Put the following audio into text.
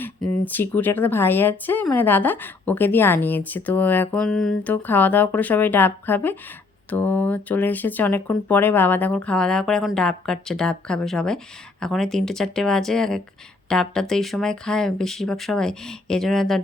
Security একটা ভাই আছে, মানে দাদা, ওকে দিয়ে আনিয়েছে। তো এখন তো খাওয়া দাওয়া করে সবাই ডাব খাবে। তো চলে এসেছে অনেকক্ষণ পরে। বাবা দেখো খাওয়া দাওয়া করে এখন ডাব কাটছে, ডাব খাবে সবাই। এখন এই 3টে 4টে বাজে। এক এক ডাবটা তো এই সময় খায় বেশিরভাগ সবাই, এই জন্য।